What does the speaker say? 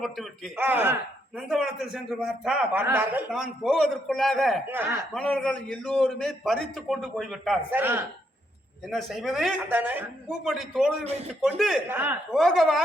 விட்டேன். நந்தவனத்தில் சென்று பார்த்தார்கள். நான் போவதற்குள்ளாக மலர்கள் எல்லோருமே பறித்து கொண்டு போய்விட்டார். சரி. என்ன செய்வது? அதானே. பூப்பட்டி தோளில் வைத்துக் கொண்டு சோகவா.